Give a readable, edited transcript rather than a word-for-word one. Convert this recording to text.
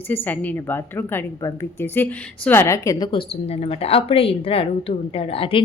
సన్నీని bathroom కాడికి పంపించేసి స్వర కిందకు వస్తుందన్నమాట. అప్పుడే ఇంద్ర అడుగుతూ ఉంటాడు, అదే.